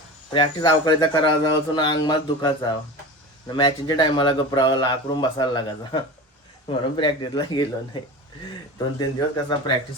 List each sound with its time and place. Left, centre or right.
0.3 s speech: centre
9.0 s speech: centre